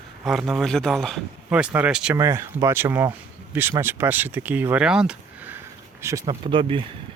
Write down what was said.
Гарно виглядало. Ось нарешті ми бачимо більш-менш перший такий варіант. Щось наподобі.